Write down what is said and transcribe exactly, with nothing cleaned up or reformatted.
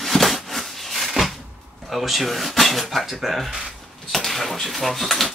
I wish she would, she had packed it better, considering how much it cost.